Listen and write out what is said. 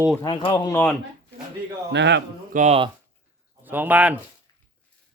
ทางเข้าห้องนอน นะครับ ก็ สองบาน